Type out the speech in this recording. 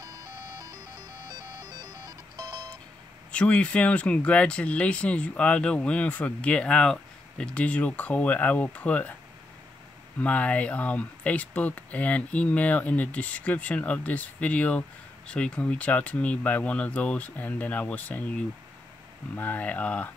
Chewy Films, congratulations, you are the winner for Get Out, the digital code. I will put my Facebook and email in the description of this video, so you can reach out to me by one of those, and then I will send you my